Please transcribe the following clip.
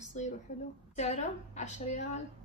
صغير وحلو. سعره 10 ريال.